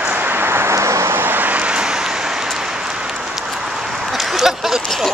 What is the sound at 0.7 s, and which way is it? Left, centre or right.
Vehicle, right.